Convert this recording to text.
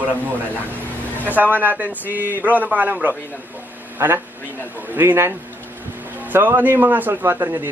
Murang-mura lang. Kasama natin si bro, anong pangalan, bro? Rinan po. Ana? Rinan po. Rinan. So, ano yung mga saltwater niyo dito?